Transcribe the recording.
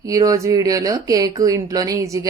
ఈ రోజు వీడియోలో కేక్ ఇంట్లోనే ఈజీగా